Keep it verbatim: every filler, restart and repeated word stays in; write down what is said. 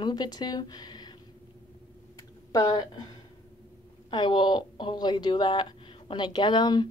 Move it to. But I will hopefully do that when I get them.